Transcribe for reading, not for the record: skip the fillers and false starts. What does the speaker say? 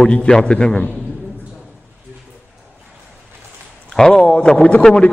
Dítě, já teď nevím. Haló, tak pojďte komunikovat.